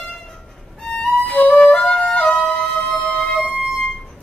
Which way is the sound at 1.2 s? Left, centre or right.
Left.